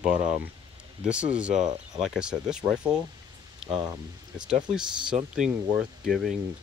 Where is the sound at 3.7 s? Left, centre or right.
Centre.